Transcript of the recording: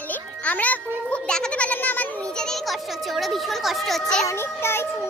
আমরা খুব দেখাতে পারলাম না, আমার নিজেদেরই কষ্ট হচ্ছে, ওরও ভীষণ কষ্ট হচ্ছে। অনেকটাই।